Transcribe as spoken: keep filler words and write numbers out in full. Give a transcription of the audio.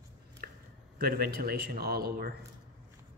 Good ventilation all over.